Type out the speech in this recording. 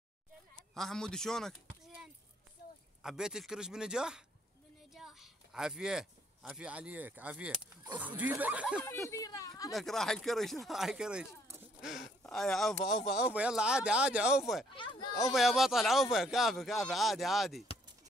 ها حمودي شلونك؟ زين. عبيت الكرش بنجاح؟ بنجاح. عافية عافية عليك عافية. اخ جيبه لك، راح الكرش راح الكرش. هاي عوفه عوفه عوفه، يلا عادي عادي، عوفه عوفه يا بطل، عوفه، كافي كافي، عادي عادي.